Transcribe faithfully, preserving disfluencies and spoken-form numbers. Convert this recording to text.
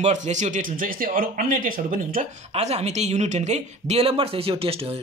Ratio test हुन्छ, यस्तै अरू अन्य टेस्टहरू पनि हुन्छ। आज हामी त्यही युनिट टेनकै डिएलम्बर्ट्स रेसियो टेस्ट।